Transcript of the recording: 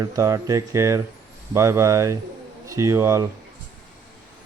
ಹೇಳ್ತಾ, take care, bye bye, see you all.